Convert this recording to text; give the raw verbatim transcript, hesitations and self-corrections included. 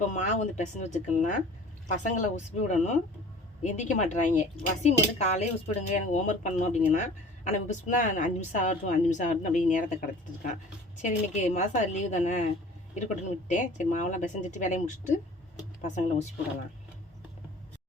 இப்போ மாவு வந்து பிசைஞ்சு வச்சுக்கலாம். பசங்களை உசுப்பி விடணும், எந்திக்க மாட்டுறாங்க. வசீம் வந்து காலையே உசுப்பி விடுங்க, எனக்கு ஹோம்ஒர்க் பண்ணணும் அப்படிங்கன்னா. ஆனால் உசுப்புனா அஞ்சு நிமிஷம் ஆகட்டும் அஞ்சு நிமிஷம் ஆகட்டும் அப்படின்னு நேரத்தை கடத்திட்டு இருக்கான். சரி, இன்றைக்கி மாதம் லீவு தானே, இருக்கட்டும்னு விட்டேன். சரி, மாவெல்லாம் பிசைஞ்சிட்டு வேலையை முடிச்சுட்டு பசங்களை உசுப்பி விடலாம்.